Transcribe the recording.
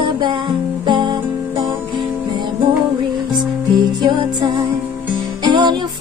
Back, back, back memories. Take your time and you.